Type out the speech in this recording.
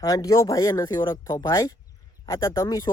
હાંડિયો ભાઈએ નથી ઓળખતો ભાઈ. આ તો તમે.